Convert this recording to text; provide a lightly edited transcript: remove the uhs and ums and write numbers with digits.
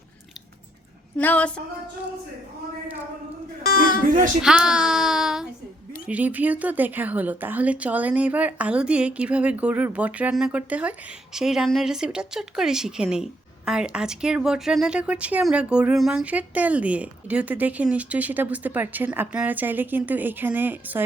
নাও। হ্যাঁ। রিভিউ তো দেখা হলো, তাহলে চলেন এবার আলু দিয়ে কিভাবে গরুর বট রান্না করতে হয় সেই রান্নার রেসিপিটা চট করে শিখে নেই। আর আজকের বট রান্নাটা করছি আমরা গরুর মাংসের তেল দিয়ে। ভিডিওতে দেখে নিশ্চয়ই সেটা বুঝতে পারছেন। আপনারা চাইলে কিন্তু এখানে।